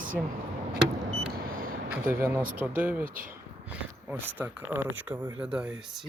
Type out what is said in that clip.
7 99. Ось так арочка виглядає.